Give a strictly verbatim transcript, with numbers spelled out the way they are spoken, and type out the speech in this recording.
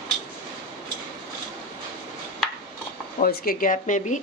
और इसके गैप में भी।